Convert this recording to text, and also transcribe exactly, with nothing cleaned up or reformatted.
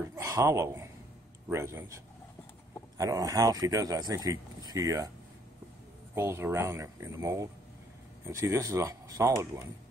Hollow resins. I don't know how she does it. I think she, she uh, rolls around in the mold. And see, this is a solid one.